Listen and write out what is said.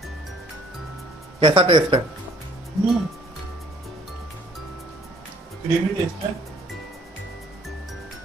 कैसा टेस्ट है? Creamy taste है।